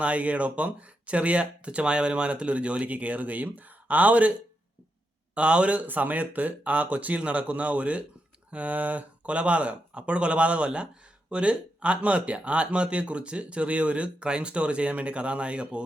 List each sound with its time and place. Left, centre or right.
0.0 s speech: right